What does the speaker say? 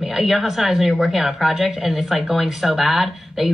You know how sometimes when you're working on a project and it's like going so bad that you